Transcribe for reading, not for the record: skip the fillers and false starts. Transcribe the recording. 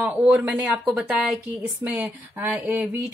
और मैंने आपको बताया कि इसमें वीट।